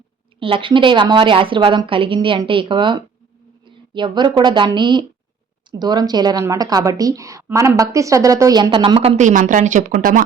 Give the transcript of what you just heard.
లక్ష్మీదేవి అమ్మవారి ఆశీర్వాదం కలిగింది అంటే ఇక ఎవ్వరు కూడా దాన్ని దూరం చేయలేరనమాట. కాబట్టి మనం భక్తి శ్రద్ధలతో ఎంత నమ్మకంతో ఈ మంత్రాన్ని చెప్పుకుంటామో.